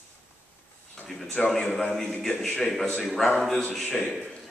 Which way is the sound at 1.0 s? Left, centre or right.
Centre.